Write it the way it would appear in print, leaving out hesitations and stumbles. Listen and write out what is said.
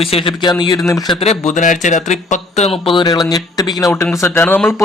വിശേഷിപ്പിക്കാവുന്ന ഈ ഒരു നിമിഷത്തിലെ ബുധനാഴ്ച രാത്രി 10:30 വരെയുള്ള ഞെട്ടിപ്പിക്കുന്ന വോട്ടിംഗ് റിസൾട്ടാണ് നമ്മൾ.